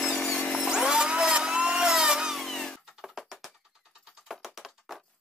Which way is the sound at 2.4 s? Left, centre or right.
Centre.